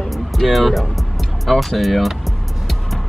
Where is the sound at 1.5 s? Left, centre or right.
Centre.